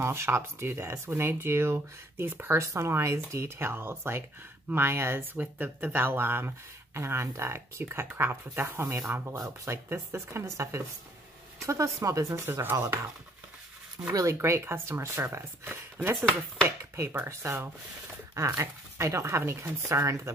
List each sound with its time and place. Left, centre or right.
0.0 s speech: right
2.6 s speech: right
14.2 s speech: right
18.3 s speech: right